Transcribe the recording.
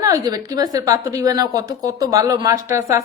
ওই যে ভেটকি মাছের পাতুরি বানাও, কত কত ভালো মাছ টাছ।